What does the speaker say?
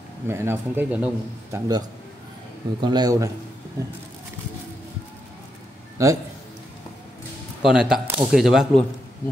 Mẹ nào phong cách đàn ông tặng được. Rồi con leo này. Đấy. Con này tặng ok cho bác luôn.